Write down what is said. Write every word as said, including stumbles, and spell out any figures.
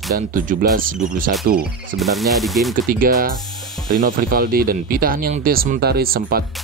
Dan tujuh belas dua puluh satu. Sebenarnya di game ketiga, Rinov Rivaldi dan Pitha Haningtyas Mentari sempat